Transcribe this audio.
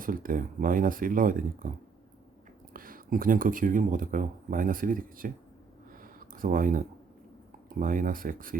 했을 때 마이너스 1 나와야 되니까 그럼 그냥 그 기울기는 뭐가 될까요? 마이너스 1이 되겠지? 그래서 y는 마이너스 x.